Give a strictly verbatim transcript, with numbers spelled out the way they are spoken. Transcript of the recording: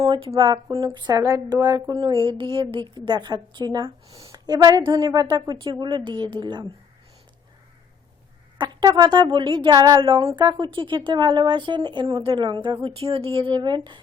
বা কোনো স্যালাড দেওয়ার কোনো এ দিয়ে দিক দেখাচ্ছি না। এবারে ধনেপাতা কুচিগুলো দিয়ে দিলাম। একটা কথা বলি, যারা লঙ্কা কুচি খেতে ভালোবাসেন এর মধ্যে লঙ্কা কুচিও দিয়ে দেবেন।